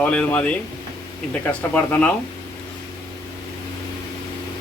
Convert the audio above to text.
అవ్వలేదు మాది, ఇంత కష్టపడుతున్నాం.